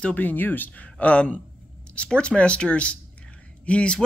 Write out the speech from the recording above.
Still being used. Sportsmasters, he's one